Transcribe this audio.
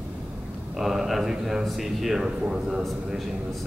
As you can see here for the simulation in the